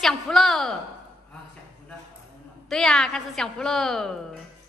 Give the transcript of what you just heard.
享福喽！啊，享福了。对呀，开始享福喽。